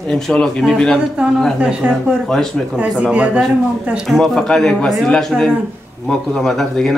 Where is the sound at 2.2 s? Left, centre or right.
Centre.